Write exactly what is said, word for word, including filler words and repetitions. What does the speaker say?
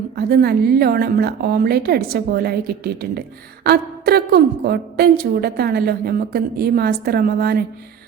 അത് നല്ലോണം നമ്മൾ ഓംലേറ്റ് അടിച്ച പോലായി കിട്ടിയിട്ടുണ്ട്. അത്രക്കും കൊട്ടൻ ചൂടത്താണല്ലോ നമുക്ക് ഈ മാസത്തെ റമദാന്.